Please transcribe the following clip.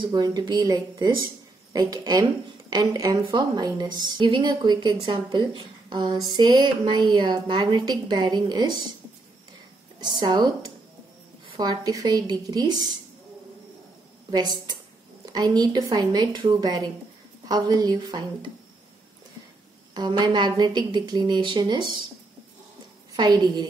Is going to be like this, like M and M for minus. Giving a quick example, say my magnetic bearing is south 45 degrees west. I need to find my true bearing. How will you find? My magnetic declination is 5 degree.